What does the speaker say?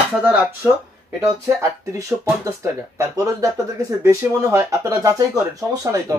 5800, এটা হচ্ছে 3850 টাকা। তারপরে যদি আপনাদের কাছে বেশি মনে হয় আপনারা যাচাই করেন, সমস্যা নাই তো।